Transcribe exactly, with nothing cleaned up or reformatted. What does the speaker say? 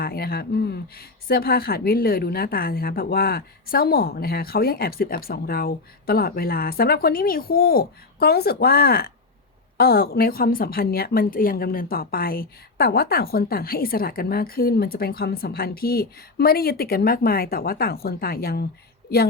นะคะ อืม เสื้อผ้าขาดวิ่นเลยดูหน้าตานะคะแบบว่าเศร้าหมองนะคะเขายังแอบสืบแอบส่องเราตลอดเวลาสำหรับคนที่มีคู่ก็รู้สึกว่า เอ่อในความสัมพันธ์เนี้ยมันจะยังดำเนินต่อไป แต่ว่าต่างคนต่างให้อิสระกันมากขึ้น มันจะเป็นความสัมพันธ์ที่ไม่ได้ยึดติดกันมากมาย แต่ว่าต่างคนต่างยังยัง